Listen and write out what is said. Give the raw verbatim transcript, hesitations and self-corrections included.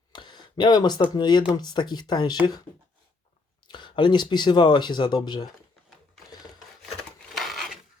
Miałem ostatnio jedną z takich tańszych, ale nie spisywała się za dobrze.